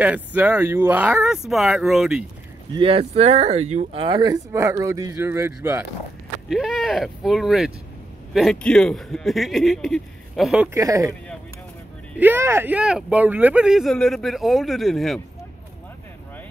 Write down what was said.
Yes, sir. You are a smart roadie. Yes, sir. You are a smart Rhodesian Ridgeback. Yeah, full ridge. Thank you. Okay. Yeah, we know Liberty. Yeah, but Liberty is a little bit older than him. He's like 11, right?